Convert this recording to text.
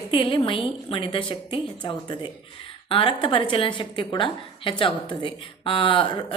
ವ್ಯಕ್ತಿಯಲ್ಲಿ ಮೈ ಮಣಿದ ಶಕ್ತಿ ಹೆಚ್ಚಾಗುತ್ತದೆ. ರಕ್ತ ಪರಿಚಲನೆ ಶಕ್ತಿ ಕೂಡ ಹೆಚ್ಚಾಗುತ್ತದೆ.